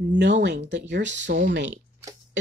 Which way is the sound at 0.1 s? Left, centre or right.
Right.